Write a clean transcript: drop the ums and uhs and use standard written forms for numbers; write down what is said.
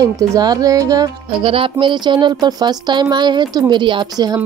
इंतज़ार रहेगा। अगर आप मेरे चैनल पर फर्स्ट टाइम आए हैं तो मेरी आपसे हम।